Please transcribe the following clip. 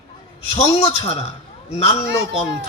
সঙ্গ ছাড়া নান্য পন্থা।